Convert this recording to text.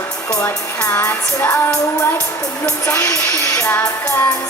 กอดขาเธอเอาไว้พนมสองมือขึ้นกราบกลาง